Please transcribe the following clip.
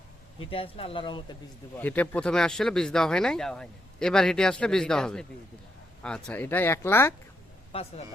হিটে আসলে আল্লাহর রহমতে বীজ দেবো। হিটে প্রথমে আসছিল, বীজ দেওয়া হয় নাই? দেওয়া হয়নি। এবার হিটে আসলে বীজ দেওয়া হবে। বীজ দেবো। আচ্ছা, এটা 1 লাখ 5,000।